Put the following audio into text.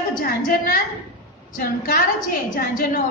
ઝાંઝરના ઝણકાર છે. ઝાંઝરનો.